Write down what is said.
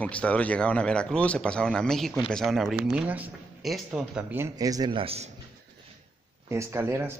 Conquistadores llegaron a Veracruz, se pasaron a México, empezaron a abrir minas. Esto también es de las escaleras.